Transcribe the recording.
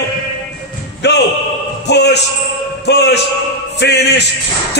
Go. Push, push, finish.